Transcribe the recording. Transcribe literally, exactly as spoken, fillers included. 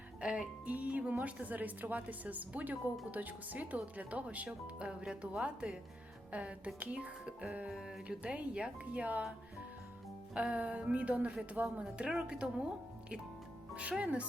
Е, І ви можете зареєструватися з будь-якого куточку світу для того, щоб е, врятувати е, таких е, людей, як я. Е, Мій донор врятував мене три роки тому, і що я несу?